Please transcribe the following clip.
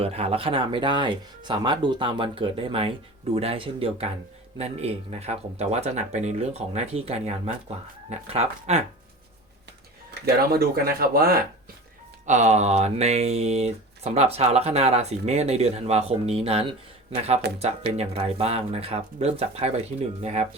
ดหาลัคนาไม่ได้ สามารถดูตามวันเกิดได้ไหม ดูได้เช่นเดียวกันนั่นเองนะครับผมแต่ว่าจะหนักไปในเรื่องของหน้าที่การงานมากกว่านะครับอ่ะ เดี๋ยวเรามาดูกันนะครับว่า ในสำหรับชาวลัคนาราศีเมษในเดือนธันวาคมนี้นั้นนะครับผมจะเป็นอย่างไรบ้างนะครับ เริ่มจากไพ่ใบที่1นะครับ